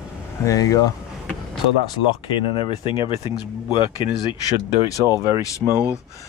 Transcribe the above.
There you go. So that's locking and everything. Everything's working as it should do. It's all very smooth.